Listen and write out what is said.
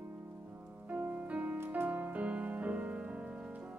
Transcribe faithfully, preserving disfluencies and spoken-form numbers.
(no speech)